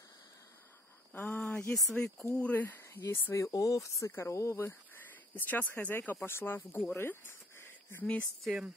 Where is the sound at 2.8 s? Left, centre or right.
Left.